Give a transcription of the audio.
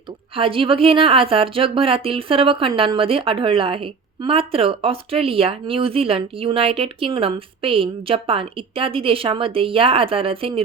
हा जीवघेणा आजार जगभरातील सर्व खंडांमध्ये आढळला आहे. मात्र Australia, New Zealand, United Kingdom, Spain, Japan इत्यादी देशामध्ये या आजाराचे.